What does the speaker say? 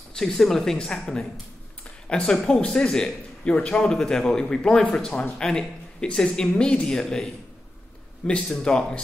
Two similar things happening. And so Paul says it, you're a child of the devil, you'll be blind for a time, and it says immediately mist and darkness.